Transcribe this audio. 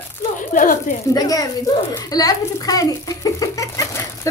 لا ده بتاعي. ده جامد، العيال بتتخانق. طب.